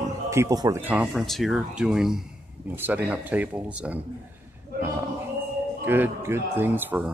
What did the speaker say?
People for the conference here doing, you know, setting up tables and good things for